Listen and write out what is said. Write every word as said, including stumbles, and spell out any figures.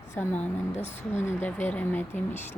Zamanında suyunu da veremedim.